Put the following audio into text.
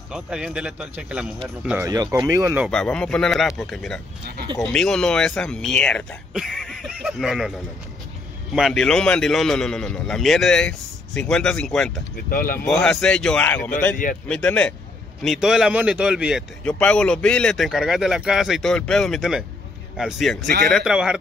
No, está bien, dele todo el cheque a la mujer. No, yo conmigo no, va, vamos a poner atrás porque mira, conmigo no esa mierda. No, no, no, no, no. Mandilón, mandilón, no, no, no, no, no. La mierda es 50-50. Ni todo el amor. Vos hacés, yo hago. ¿Me entendés? Ni todo el amor, ni todo el billete. Yo pago los biles, te encargas de la casa y todo el pedo, ¿me entendés? Al 100. Si querés trabajar.